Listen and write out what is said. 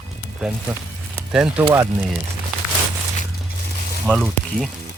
Ten to ładny jest. Malutki.